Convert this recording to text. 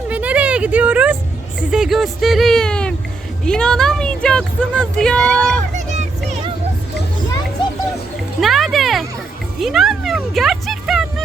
Ve nereye gidiyoruz? Size göstereyim. İnanamayacaksınız ya. Nerede? İnanmıyorum, gerçekten mi?